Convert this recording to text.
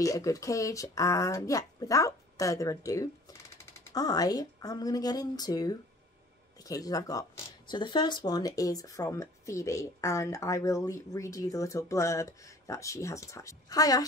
A good cage. And yeah, without further ado, I am going to get into the cages I've got. So the first one is from Phoebe, and I will read you the little blurb that she has attached. Hi Ash.